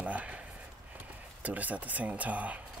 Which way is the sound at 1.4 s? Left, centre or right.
Right.